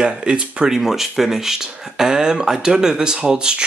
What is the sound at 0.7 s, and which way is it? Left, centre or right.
Speech, centre.